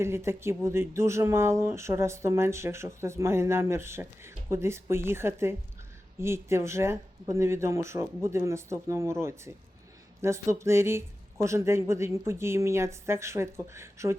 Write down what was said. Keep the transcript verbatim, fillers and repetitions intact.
Літаки будуть дуже мало, щораз то менше, якщо хтось має намір ще кудись поїхати, їдьте вже, бо невідомо, що буде в наступному році. Наступний рік кожен день будуть події мінятися так швидко, що ви.